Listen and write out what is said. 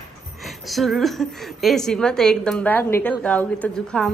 शुरू एसी में तो एकदम बाहर निकल के आओगी तो जुकाम।